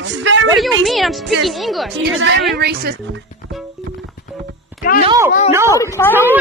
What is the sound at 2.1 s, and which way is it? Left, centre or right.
Speech, right.